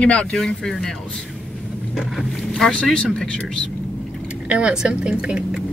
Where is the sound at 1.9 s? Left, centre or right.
Centre.